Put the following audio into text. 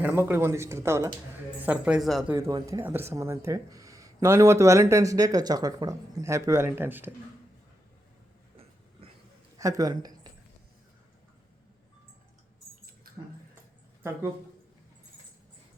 ಹೆಣ್ಮಕ್ಳಿಗೆ ಒಂದಿಷ್ಟು ಇರ್ತಾವಲ್ಲ ಸರ್ಪ್ರೈಸ್, ಅದು ಇದು ಅಂತೇಳಿ, ಅದ್ರ ಸಂಬಂಧ ಅಂತೇಳಿ ನಾನು ಇವತ್ತು ವ್ಯಾಲೆಂಟೈನ್ಸ್ ಡೇಗೆ ಚಾಕ್ಲೇಟ್ ಕೊಡ. Happy Valentine's Day, happy Valentine's Day. Thank you.